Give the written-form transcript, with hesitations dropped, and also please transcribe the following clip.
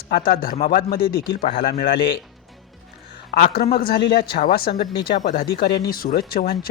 आता धर्माबादमध्ये देखील पाहायला मिळाले. आक्रमक झालेल्या छावा संघटनेच्या पदाधिकाऱ्यांनी सूरज चव्हाणच्या.